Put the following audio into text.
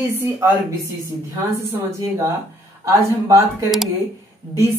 और बीसीसी। ध्यान से समझिएगा, आज हम बात करेंगे।